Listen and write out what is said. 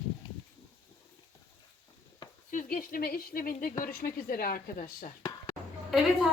Süzgeçleme işleminde görüşmek üzere arkadaşlar. Evet.